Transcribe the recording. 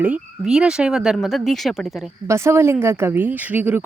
ವೀರಶೈವ ಧರ್ಮದ ದೀಕ್ಷೆ ಪಡಿತಾರೆ. ಬಸವಲಿಂಗ ಕವಿ ಶ್ರೀ ಗುರು.